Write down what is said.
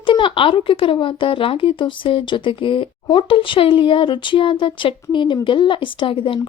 ಇವತ್ತಿನ ಆರೋಗ್ಯಕರವಾದ ರಾಗಿ ದೋಸೆ ಜೊತೆಗೆ ಹೋಟೆಲ್ ಶೈಲಿಯ ರುಚಿಯಾದ ಚಟ್ನಿ ನಿಮಗೆಲ್ಲ ಇಷ್ಟ ಆಗಿದೆ.